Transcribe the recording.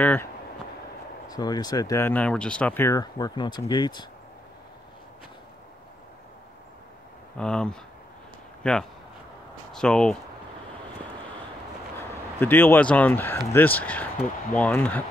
So like I said, Dad and I were just up here working on some gates. Yeah, so the deal was on this one.